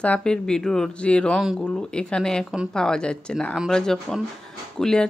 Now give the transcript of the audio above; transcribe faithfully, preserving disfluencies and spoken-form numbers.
চাপের ভিডিওর যে রঙগুলো এখানে এখন পাওয়া যাচ্ছে না। আমরা যখন কুলিয়ার।